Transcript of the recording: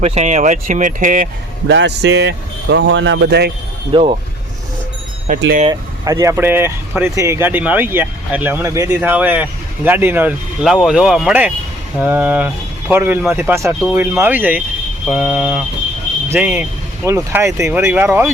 પછી અહીંયા white cement છે, બ્રાસ છે, કહવાના બધાય જોવો. એટલે આજે આપણે ફરીથી ગાડીમાં આવી ગયા, એટલે હમણાં 2 દિવસ હવે ગાડીનો લાવો જોવા મળે. ફોર વ્હીલમાંથી પાછા ટુ વ્હીલમાં આવી જાય, પણ જઈ ઓલું થાય તે વળી વારો આવી.